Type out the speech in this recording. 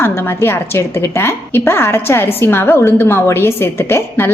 அந்த மாதிரி அரைச்சி எடுத்துக்கிட்டேன். இப்போ அரைச்ச அரிசி மாவை உளுந்து மாவோடையே சேர்த்துட்டு நல்லா